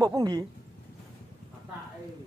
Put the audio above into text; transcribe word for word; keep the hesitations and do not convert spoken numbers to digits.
Mbok punggi.